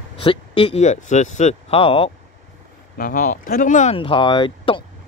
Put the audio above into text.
11月14号，然后台东南台东。